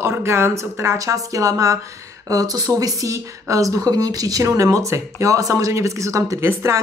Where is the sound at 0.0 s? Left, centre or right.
Right.